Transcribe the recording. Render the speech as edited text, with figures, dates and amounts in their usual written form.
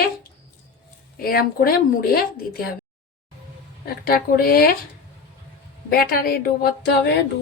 এরম করে মুড়ে দিতে হবে। একটা করে ব্যাটারে ডোবাতে হবে।